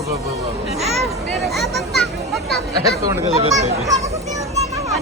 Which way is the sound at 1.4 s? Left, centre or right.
Centre.